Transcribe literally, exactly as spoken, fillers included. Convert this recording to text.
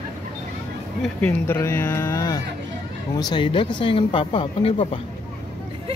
Wih, pinternya. Umu Saida kesayangan papa, panggil papa.